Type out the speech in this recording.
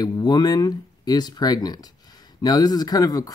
A woman is pregnant. Now this is kind of a